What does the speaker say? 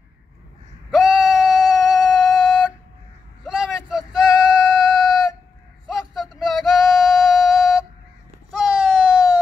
Guard सलामी।